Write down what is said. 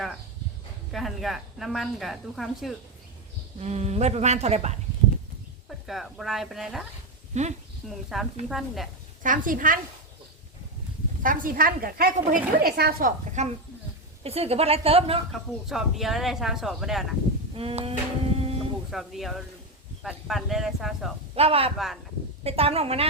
ก็หันกะน้ำมันกะตู้ความชื่อ เบิดประมาณเท่าไหร่บาท เพิ่นก็บ่หลายปานใดละ หึ หมุง3-4พันแหละ 3-4 พัน 3-4 พันก็ใครก็บ่เฮ็ดอยู่ได้ซาวสอบก็คำไปซื้อกับเบิดหลายเติมเนาะ เขาปลูกสอบเดียวได้ชาวสอบมาแล้วนะ อืม เขาปลูกสอบเดียวปั่นปั่นได้ชาวสอบ แล้วว่า บ้านนะ ไปตามน้องมะน